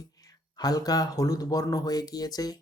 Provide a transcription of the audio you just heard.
হালকা হলুদ বর্ণ হয়ে গিয়েছে।